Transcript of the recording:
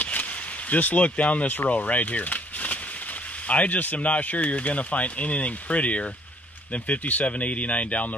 Just look down this row right here. I just am not sure you're gonna find anything prettier than 5789 down the